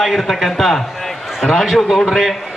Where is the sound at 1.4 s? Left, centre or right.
Centre.